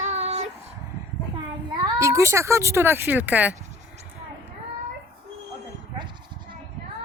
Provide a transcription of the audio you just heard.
Igusia, chodź tu na chwilkę.